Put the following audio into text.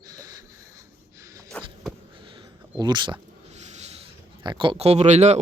Olursa. Yani Kobra ile.